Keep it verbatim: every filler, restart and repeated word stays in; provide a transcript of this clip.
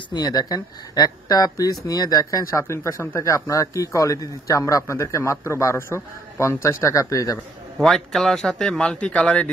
নিয়ে দেখেন, একটা পিস নিয়ে দেখেন শাফিন ফ্যাশন থেকে আপনারা কি কোয়ালিটি দিচ্ছে। আমরা আপনাদেরকে মাত্র বারোশো পঞ্চাশ টাকা পেয়ে যাবেন। হোয়াইট কালার সাথে মাল্টি কালারের।